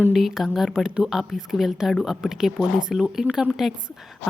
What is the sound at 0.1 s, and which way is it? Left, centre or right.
A woman's voice, centre.